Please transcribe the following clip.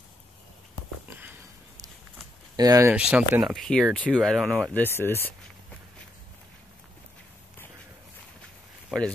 And then there's something up here too. I don't know what this is. What is